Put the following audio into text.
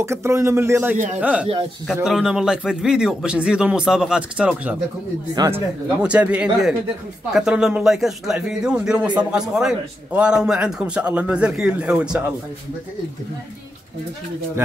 كثروا لنا من les likes، كثروا لنا من like في هذا الفيديو باش نزيدوا المسابقات أكثر وأكثر. المتابعين ديالي كثروا لنا من اللايكات باش تطلع الفيديو ونديروا مسابقات اخرين، وراه ما عندكم ان شاء الله مازال كاين الحوت ان شاء الله.